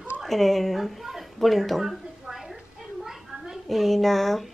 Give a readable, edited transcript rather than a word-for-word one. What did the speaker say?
En el Burlington. Y nada.